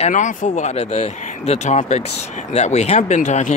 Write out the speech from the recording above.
An awful lot of the topics that we have been talking